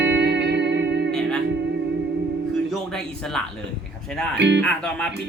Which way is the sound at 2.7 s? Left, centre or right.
Centre.